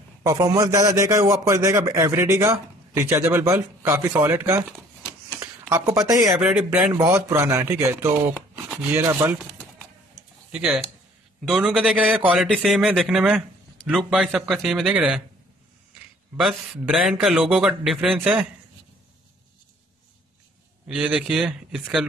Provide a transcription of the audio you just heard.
Performance ज़्यादा देगा वो आपको देगा एवरेडी का रिचार्जेबल बल्ब, काफ़ी सॉलिड का। आपको पता ही एवरेडी ब्रांड बहुत पुराना है, ठीक है। तो ये रहा बल्ब, ठीक है। दोनों का देख रहे हैं क्वालिटी सेम है, देखने में लुक वाइज सबका सेम है, देख रहे हैं, बस ब्रांड का लोगो का डिफरेंस है। ये देखिए इसका।